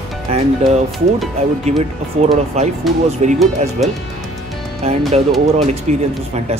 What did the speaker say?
And food, I would give it a 4 out of 5. Food was very good as well, and the overall experience was fantastic.